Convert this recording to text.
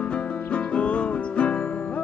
Oh.